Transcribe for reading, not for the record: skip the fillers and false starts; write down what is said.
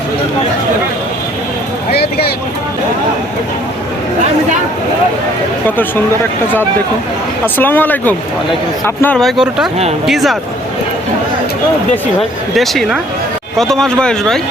কত সুন্দর একটা জাত দেখুন। আসসালামু আলাইকুম। আপনার ভাই গরুটা কি জাত? দেশি ভাই। দেশি না? কত মাস বয়স ভাই?